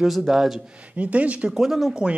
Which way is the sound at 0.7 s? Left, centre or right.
Right.